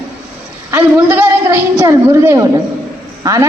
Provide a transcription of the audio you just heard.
అది ముందుగానే గ్రహించారు గురుదేవులు.